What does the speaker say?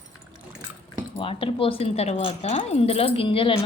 Water పోసిన తర్వాత ఇందులో గింజలను.